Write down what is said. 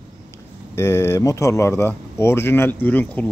Motorlarda orijinal ürün kullan.